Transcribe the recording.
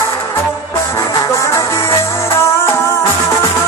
Un poquito que me quiera.